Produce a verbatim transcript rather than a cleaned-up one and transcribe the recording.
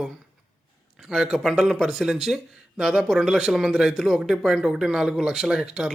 ఆ యొక్క పంటలను పరిశీలించి దాదాపు రెండు లక్షల మంది రైతులు ఒకటి పాయింట్ ఒకటి నాలుగు లక్షల హెక్టార్ల.